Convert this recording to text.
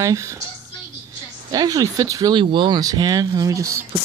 Knife. It actually fits really well in his hand. Let me just put